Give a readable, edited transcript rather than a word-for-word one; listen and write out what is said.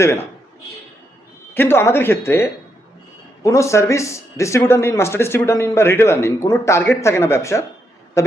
দেবে না। কিন্তু আমাদের ক্ষেত্রে কোনো সার্ভিস ডিস্ট্রিবিউটার নিন, মাস্টার ডিস্ট্রিবিউটার নিন বা রিটেলার নিন, কোনো টার্গেট থাকে না ব্যবসার।